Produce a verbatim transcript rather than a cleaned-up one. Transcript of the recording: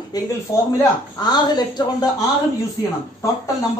എങ്കിൽ ഫോർമുല ആറ് ലെറ്റർ കൊണ്ട് ആറും യൂസ് ചെയ്യണം. Total number.